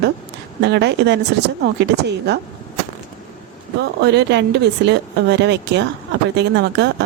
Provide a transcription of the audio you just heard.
നിങ്ങളുടെ ഇതനുസരിച്ച് നോക്കിയിട്ട് ചെയ്യുക. അപ്പോൾ ഒരു 2 വിസിൽ വരെ വെക്കുക. അപ്പോഴത്തേക്കും നമുക്ക്